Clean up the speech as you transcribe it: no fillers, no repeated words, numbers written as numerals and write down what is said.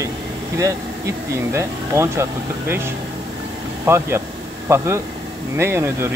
Gittiğinde 10 çarpı 45 pah yap. Pahı ne yöne doğru?